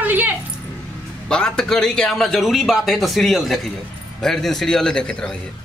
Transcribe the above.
लिए बात करी के हमरा जरूरी बात है तो सीरियल देखिए, भरि दिन सीरियले देखैत रहे।